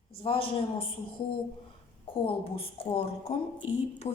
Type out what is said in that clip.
Зважуємо суху колбу з корком і